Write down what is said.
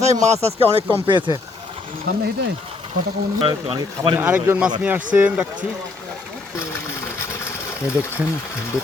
মাছ আজকে অনেক কম পেয়েছে। আরেকজন মাছ নিয়ে আসছেন, দেখছি। এই দেখছেন।